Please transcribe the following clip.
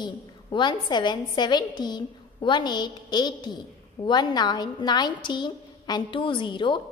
1 7 17, 1 8 18, 1 9 19 and 2 0.